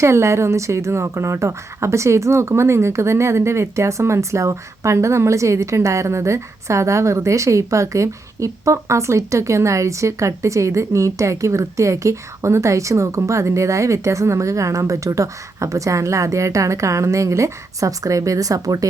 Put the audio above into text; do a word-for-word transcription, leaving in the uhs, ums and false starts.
എല്ലാവരും ഒന്ന് ചെയ്ത് നോക്കണം കേട്ടോ. അപ്പോൾ ചെയ്ത് നോക്കുമ്പോൾ നിങ്ങൾക്ക് തന്നെ അതിന്റെ വ്യത്യാസം മനസ്സിലാവും. പണ്ട് നമ്മൾ ചെയ്തിട്ടുണ്ടായിരുന്നത് സാധാ വെറുതെ ഷേപ്പാക്കുകയും ഇപ്പം ആ സ്ലിറ്റൊക്കെ ഒന്ന് അഴിച്ച് കട്ട് ചെയ്ത് നീറ്റാക്കി വൃത്തിയാക്കി ഒന്ന് തയ്ച്ച് നോക്കുമ്പോൾ അതിന്റേതായ വ്യത്യാസം നമുക്ക് കാണാൻ പറ്റും കേട്ടോ. അപ്പോൾ ചാനൽ ആദ്യമായിട്ടാണ് കാണുന്നതെങ്കിൽ സബ്സ്ക്രൈബ് ചെയ്ത് സപ്പോർട്ട്.